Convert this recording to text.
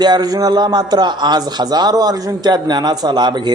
अर्जुनाला मात्र आज हजारो अर्जुन त्या ज्ञानाचा लाभ घेत.